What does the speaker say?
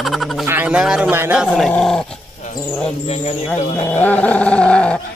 আয়না আর মায়না আছে নাকি?